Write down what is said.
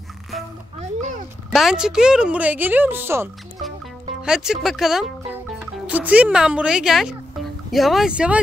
Anne. Ben çıkıyorum buraya, geliyor musun? Hadi çık bakalım. Tutayım ben burayı, gel. Yavaş yavaş.